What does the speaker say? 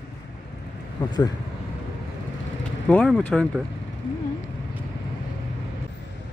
Sí. No hay mucha gente.